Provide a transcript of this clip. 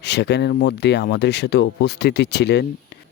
সেখানের মধ্যে আমাদের সাথে উপস্থিতি ছিলেন।